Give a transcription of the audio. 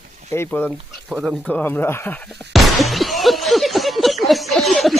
এই পর্যন্ত আমরা।